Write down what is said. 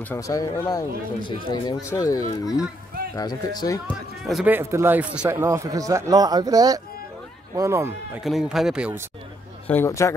So I say it remains obviously 3-0 to Barrows and Pitsea. There's a bit of delay for the second half because that light over there went on. They couldn't even pay their bills. So you've got Jack.